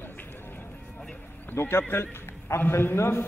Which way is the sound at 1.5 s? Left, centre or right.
Left.